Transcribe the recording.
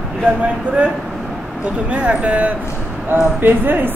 Determine করে প্রথমে একটা পেজে।